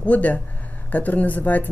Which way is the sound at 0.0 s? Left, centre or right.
Left.